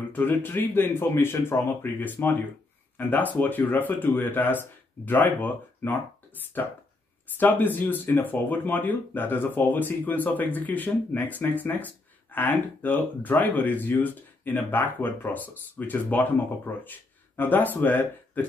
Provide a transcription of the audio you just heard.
To retrieve the information from a previous module. And that's what you refer to it as driver, not stub. Stub is used in a forward module, that is a forward sequence of execution, next, next, next. And the driver is used in a backward process, which is bottom-up approach. Now that's where the